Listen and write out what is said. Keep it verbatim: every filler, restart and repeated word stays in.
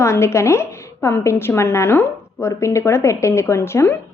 అందుకనే పంపించమన్నాను. వరిపిండి కూడా పెట్టింది కొంచెం.